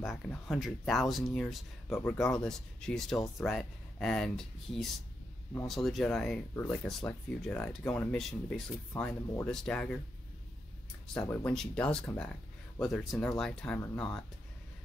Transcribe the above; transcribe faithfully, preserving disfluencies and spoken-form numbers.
Back in a hundred thousand years, but regardless, she's still a threat, and he wants all the Jedi, or like a select few Jedi, to go on a mission to basically find the Mortis Dagger. So that way, when she does come back, whether it's in their lifetime or not,